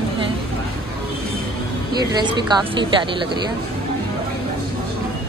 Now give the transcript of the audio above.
है। ये ड्रेस भी काफ़ी प्यारी लग रही है।